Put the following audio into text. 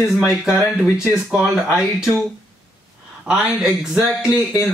Is my current, which is called I2, and exactly in